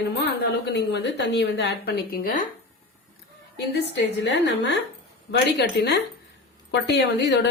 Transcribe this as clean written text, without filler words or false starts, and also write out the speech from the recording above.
வேணுமோ அந்த அளவுக்கு நீங்க வந்து தண்ணியை வந்து ஆட் பண்ணிக்கோங்க. இந்த ஸ்டேஜ்ல நம்ம வடிகட்டின கொட்டையை வந்து இதோட